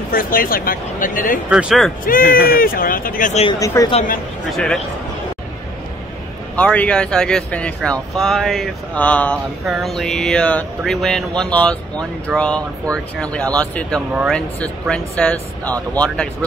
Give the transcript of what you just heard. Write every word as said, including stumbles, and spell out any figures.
First place, like back, back in the day? For sure. Sheesh. Alright, I'll talk to you guys later. Thanks for your time, man. Appreciate it. Alright, you guys, I just finished round five. Uh, I'm currently uh, three win, one loss, one draw. Unfortunately, I lost to the Marincess Princess. Uh, the water deck is really